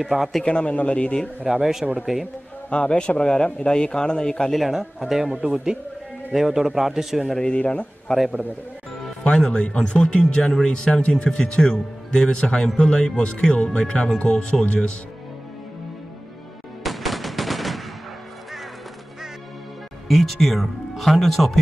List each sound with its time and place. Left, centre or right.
0.0 s speech: centre
0.5 s speech: left
1.4 s a man's voice: centre
2.7 s speech: left
4.6 s speech: centre
5.2 s speech: right
6.3 s a man's voice: centre
7.3 s speech: left
9.5 s speech: left
16.8 s machine gun: centre
20.1 s speech: centre